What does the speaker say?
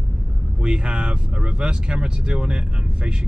We have a reverse camera to do on it and fascia